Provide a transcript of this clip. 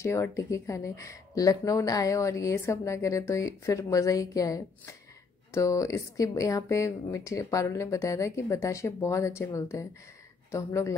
और टिक्की खाने लखनऊ ना आए और ये सब ना करे तो फिर मज़ा ही क्या है। तो इसके यहाँ पे मिठी पारुल ने बताया था कि बताशे बहुत अच्छे मिलते हैं, तो हम लोग।